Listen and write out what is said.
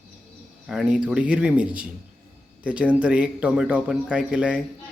आणि थोडी हिरवी मिरची. त्याच्यानंतर एक टोमॅटो आपण काय केला आहे?